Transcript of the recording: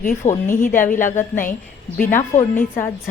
फोडणीही द्यावी लागत नाही. बिना फोडणीचा.